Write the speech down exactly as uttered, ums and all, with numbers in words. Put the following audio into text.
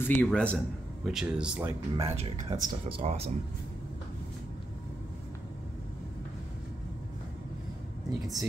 V resin, which is like magic. That stuff is awesome. You can see